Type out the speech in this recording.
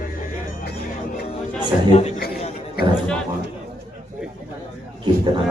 साहेब राजमामा कीर्तनाला.